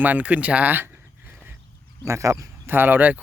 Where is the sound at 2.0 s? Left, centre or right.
Right.